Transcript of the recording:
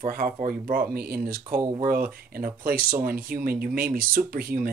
For how far you brought me in this cold world, in a place so inhuman, you made me superhuman.